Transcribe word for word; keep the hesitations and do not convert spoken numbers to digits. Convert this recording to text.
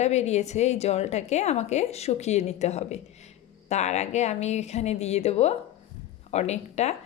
বেরিয়েছে, এই জলটাকে আমাকে শুকিয়ে নিতে হবে। তার আগে আমি এখানে দিয়ে দেবো অনেকটা।